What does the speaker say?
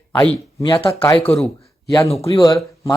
आई, मी आता काय करू? या नोकरीवर.